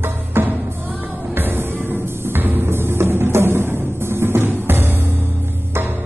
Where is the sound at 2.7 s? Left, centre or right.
Right.